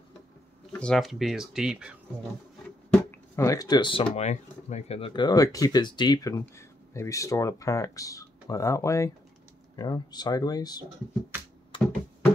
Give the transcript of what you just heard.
It doesn't have to be as deep. Well, I could do it some way, make it look good. Or keep it as deep and maybe store the packs like that way. You know, sideways.